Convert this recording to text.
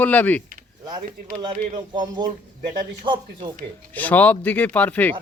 লাভি। লাভি, ত্রিপল লাভি এবং কম্বল, ব্যাটারি সব কিছু ওকে। সব দিকেই পারফেক্ট।